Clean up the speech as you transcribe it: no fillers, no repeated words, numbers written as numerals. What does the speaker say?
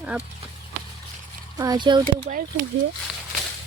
આ જેવું તેવું પાક્યું છે.